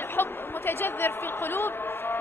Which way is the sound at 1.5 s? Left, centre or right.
Left.